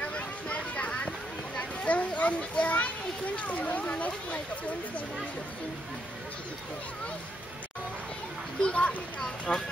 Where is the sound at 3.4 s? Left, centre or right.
Left.